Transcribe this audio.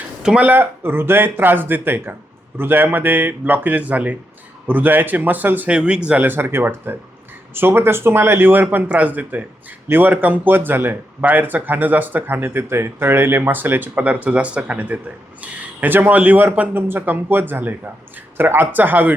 तुम्हाला हृदय त्रास देत आहे का? हृदयामध्ये ब्लॉकेजेस झाले, हृदयाचे मसल्स हे वीक झाल्यासारखे वाटत आहे. सोबतच तुम्हाला लिव्हर पण त्रास देत आहे, लिव्हर कमकुवत झालं आहे, बाहेरचं खाणं जास्त खाण्यात येतं आहे, तळलेले मसाल्याचे पदार्थ जास्त खाण्यात येत आहे, ह्याच्यामुळं लिव्हर पण तुमचं कमकुवत झालं आहे का? तर आजचा हा व्हिडिओ.